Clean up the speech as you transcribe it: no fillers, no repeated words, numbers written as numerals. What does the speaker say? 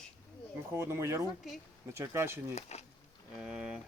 Ми в Холодному Яру на Черкащині.